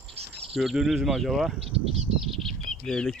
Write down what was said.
Gördünüz mü acaba? Leylek.